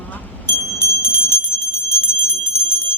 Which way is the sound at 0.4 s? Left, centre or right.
Left.